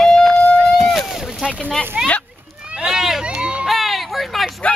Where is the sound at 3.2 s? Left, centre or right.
Right.